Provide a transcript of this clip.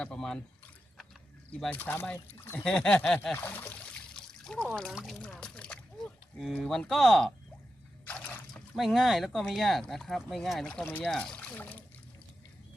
ประมาณ กี่ใบสามใบ พอแล้ว คือมันก็ ไม่ง่ายแล้วก็ไม่ยากนะครับ ไม่ง่ายแล้วก็ไม่ยาก